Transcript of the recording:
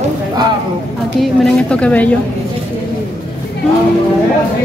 Aquí, miren esto que bello.